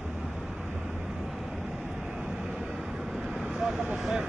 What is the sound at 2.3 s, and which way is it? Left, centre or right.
Vehicle, centre.